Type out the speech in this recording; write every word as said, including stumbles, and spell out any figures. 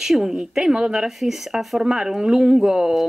Unite in modo da andare a, a formare un lungo.